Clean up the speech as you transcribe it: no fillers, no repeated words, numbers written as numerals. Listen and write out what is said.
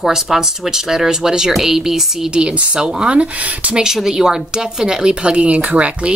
Corresponds to which letters, what is your A, B, C, D, and so on, to make sure that you are definitely plugging in correctly.